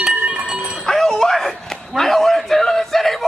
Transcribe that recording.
I don't want to do this anymore!